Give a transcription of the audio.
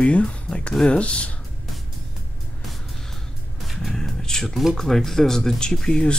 Like this. And it should look like this. The GPU is